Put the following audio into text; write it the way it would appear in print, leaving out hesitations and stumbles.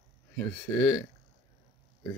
You see?